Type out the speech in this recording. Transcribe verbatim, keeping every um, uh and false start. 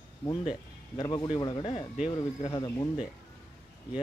ಮುಂದೆ ಗರ್ಭಗುಡಿ ಒಳಗಡೆ ದೇವರ ವಿಗ್ರಹದ ಮುಂದೆ.